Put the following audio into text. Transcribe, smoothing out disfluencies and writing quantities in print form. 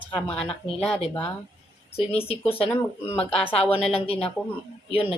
Tsaka mga anak nila, 'di ba? So inisip ko sana mag-asawa na lang din ako. Yun.